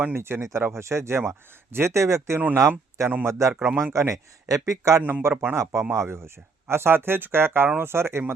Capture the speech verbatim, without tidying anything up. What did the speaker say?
પણ નીચેની તરફ હશે, જેમાં જે તે વ્યક્તિનું નામ, તેનો મતદાર ક્રમાંક અને EPIC card number પણ આપવામાં આવ્યો હશે. આ સાથે જ કયા કારણોસર એ.